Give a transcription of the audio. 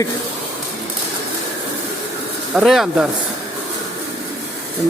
Рендерс.